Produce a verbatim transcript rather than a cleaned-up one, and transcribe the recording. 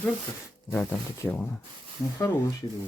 Четверка? Да, там таке воно. Ну, хороші.